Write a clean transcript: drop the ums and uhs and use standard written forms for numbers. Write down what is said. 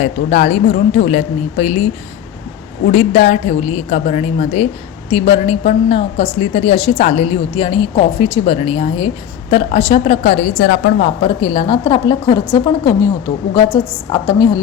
येतो. डाळी भरून ठेवल्यात मी. पहिली उडीद डाळ ठेवली एका बरणीमध्ये. ती बरणी पण कसली तरी अशीच आलेली होती आणि ही कॉफीची बरणी आहे. तर अशा प्रकारे जर आपण वापर केला ना, तर आपला खर्च पण कमी होतो. उगाचच आता मी हल्ली.